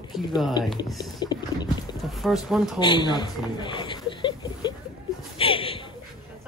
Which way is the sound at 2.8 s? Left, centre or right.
Centre.